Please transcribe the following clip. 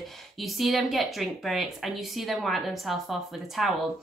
You see them get drink breaks and you see them wipe themselves off with a towel.